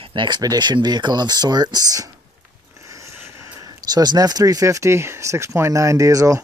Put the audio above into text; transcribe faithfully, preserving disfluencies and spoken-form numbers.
An expedition vehicle of sorts. So it's an F three fifty, six point nine diesel.